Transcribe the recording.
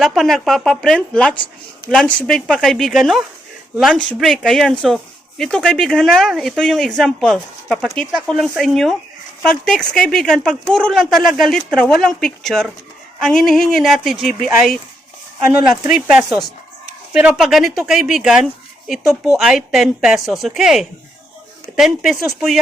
Pa nagpapaprint, lunch break pa, kaibigan, no? Lunch break, ayan. So, ito, kaibigan na, ito yung example. Papakita ko lang sa inyo. Pag text, kaibigan, pag puro lang talaga litra, walang picture, ang hinihingi ni Ate GB ay, ano lang, 3 pesos. Pero pag ganito, kaibigan, ito po ay 10 pesos, okay? 10 pesos po.